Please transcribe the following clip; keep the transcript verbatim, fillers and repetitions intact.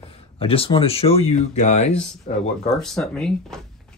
I just want to show you guys uh, what Garth sent me.